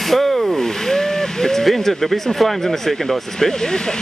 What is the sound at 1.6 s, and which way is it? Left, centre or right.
Speech, centre.